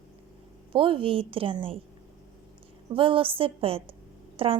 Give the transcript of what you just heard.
Повітряний. Велосипед.